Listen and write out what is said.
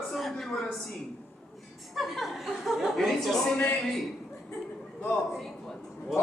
Song do you wanna sing? You need to sing with me. No.